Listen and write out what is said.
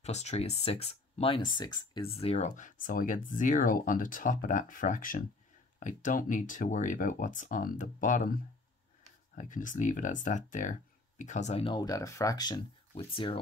plus 3 is 6, minus 6 is 0. So I get 0 on the top of that fraction. I don't need to worry about what's on the bottom. I can just leave it as that there, because I know that a fraction with 0